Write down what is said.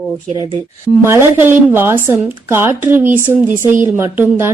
போகிறது. மலர்களின் வாசம் காற்று வீசும் திசையில் மட்டும்தான்.